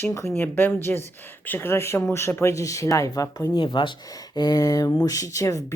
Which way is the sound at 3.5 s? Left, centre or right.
Left.